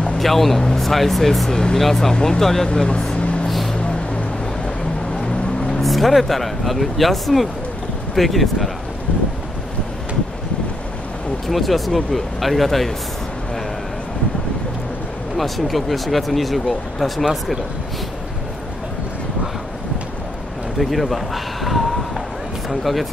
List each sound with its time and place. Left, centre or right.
0.2 s speech: centre
1.5 s speech: centre
1.8 s speech: centre; by 3.4 s left
3.4 s vehicle: centre
5.8 s speech: centre
11.4 s speech: centre
15.3 s speech: centre
20.8 s speech: centre